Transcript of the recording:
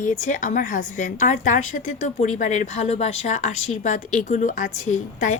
দিয়েছে আমার হাজবেন্ড। আর তার সাথে তো পরিবারের ভালোবাসা, আশীর্বাদ এগুলো আছেই। তাই।